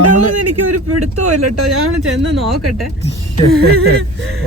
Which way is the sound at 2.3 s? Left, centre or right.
Centre.